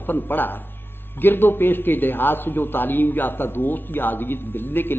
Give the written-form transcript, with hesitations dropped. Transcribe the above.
पढ़ा, गिरदो पेश के देहात से जो तालीम याफ्ता दोस्त या अजीज मिलने के।